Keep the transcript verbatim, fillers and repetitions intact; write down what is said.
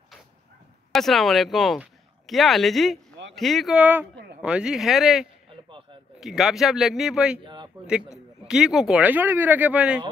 अस्सलाम वालेकुम, क्या हाल है जी? ठीक हो? हाँ जी, खैर है। कि गप शप लगनी पई ते की को घोड़े शोड़े भी रखे पए ने?